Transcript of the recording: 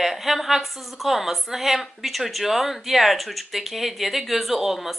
Hem haksızlık olmasın hem bir çocuğun diğer çocuktaki hediyede gözü olmasın.